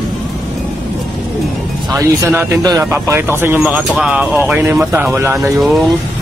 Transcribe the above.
Saka yung isa natin doon, napapakita ko sa inyo mga katuka, okay na yung mata, wala na yung